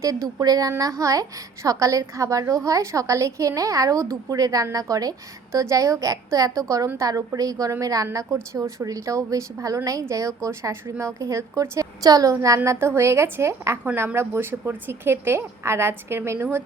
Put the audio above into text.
দুপুরে রান্না হয়, সকালের খাবারও হয়, সকালে খেয়ে নেয়, আর ও দুপুরে রান্না করে। তো যাই হোক, এক তো এত গরম, তার উপরে এই গরমে রান্না করছে, ওর শরীরটাও বেশি ভালো নাই। যাই হোক, ওর শাশুড়ি মা ওকে হেল্প করছে। চলো, রান্না তো হয়ে গেছে, এখন আমরা বসে পড়ছি খেতে। আর আজকের মেনু হচ্ছে।